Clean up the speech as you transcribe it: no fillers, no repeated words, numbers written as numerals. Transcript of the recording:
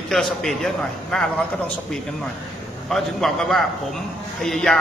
เจอ speed เยอะหน่อยหน้าร้อนก็ต้อง speed กันหน่อยเพราะถึงบอกกันว่าผมพยายาม